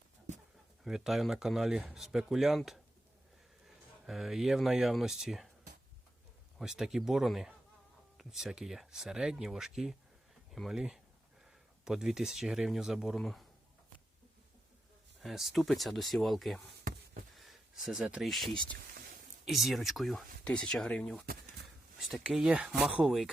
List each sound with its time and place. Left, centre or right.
0.9 s speech: centre
4.0 s speech: centre
6.6 s speech: centre
13.1 s speech: centre
15.2 s speech: centre
17.3 s a sound: centre
18.2 s speech: centre
20.4 s speech: centre
22.4 s speech: right
23.0 s speech: centre